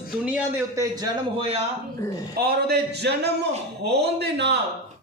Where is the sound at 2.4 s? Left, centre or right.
Right.